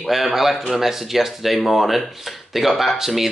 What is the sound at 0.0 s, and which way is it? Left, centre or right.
A man's voice, centre.